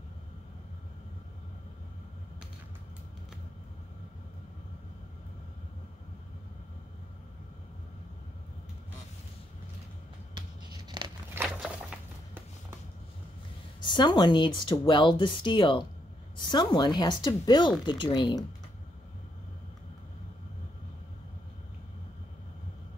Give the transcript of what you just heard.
Someone needs to weld the steel. Someone has to build the dream.